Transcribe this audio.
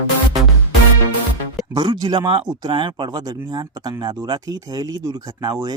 ભરૂચ જિલ્લામાં ઉત્તરાયણ પર્વ દરમિયાન પતંગના દોરાથી થયેલી દુર્ઘટનાઓએ